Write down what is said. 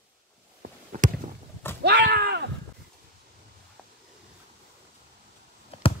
Voilà.